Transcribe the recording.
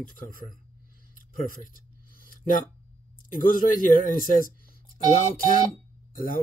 To confirm. Perfect. Now it goes right here and it says allow